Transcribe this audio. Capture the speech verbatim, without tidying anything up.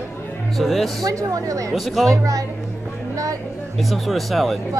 So this, Winter Wonderland. What's it called? Sleigh ride. Not. It's some sort of salad.